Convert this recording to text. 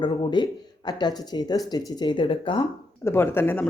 കൂടി അറ്റാച്ച് ചെയ്ത് സ്റ്റിച്ച് ചെയ്തെടുക്കാം. അതുപോലെ തന്നെ നമ്മൾ